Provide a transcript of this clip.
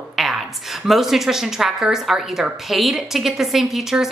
ads. Most nutrition trackers are either paid to get the same features.